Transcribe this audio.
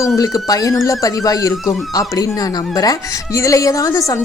உங்களுக்கு பயனுள்ள பதிவாக இருக்கும் அப்படின்னு நான் நம்புகிறேன். இதில் ஏதாவது